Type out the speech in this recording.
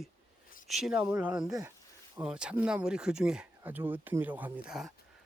취나물 하는데 참나물이 그 중에 아주 으뜸이라고 합니다.